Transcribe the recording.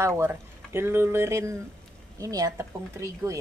Flour. Dilulurin ini ya, tepung terigu ya.